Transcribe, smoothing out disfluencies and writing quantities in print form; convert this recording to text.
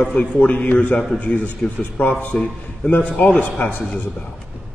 Roughly 40 years after Jesus gives this prophecy, and that's all this passage is about.